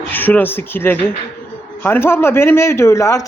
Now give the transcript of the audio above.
Şurası kileri. Hanife abla benim ev de öyle artık.